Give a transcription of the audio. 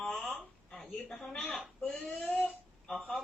งยืดไปข้างหน้าปึ๊บเอาเข้า